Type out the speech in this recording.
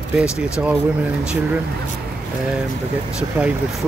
Basically, it's all women and children. They're getting supplied with food.